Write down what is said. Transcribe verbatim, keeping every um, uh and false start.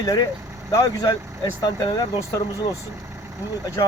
İleri daha güzel estanteneler dostlarımızın olsun. Bu.